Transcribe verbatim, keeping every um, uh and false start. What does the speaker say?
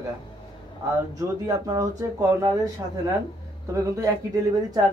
টাকা। আর যদি আপনারা হচ্ছে কর্নারের সাথে নেন তবে কিন্তু একই ডেলিভারি চার্জ।